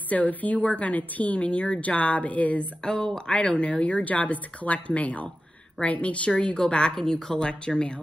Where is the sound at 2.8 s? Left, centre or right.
Left.